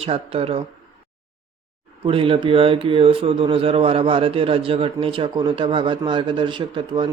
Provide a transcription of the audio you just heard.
76. पुढील PYQ 2012. भारतीय राज्यघटनेच्या कोणत्या भागात मार्गदर्शक तत्वांची?